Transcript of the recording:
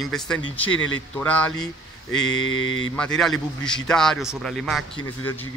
Investendo in cene elettorali e materiale pubblicitario sopra le macchine, sui.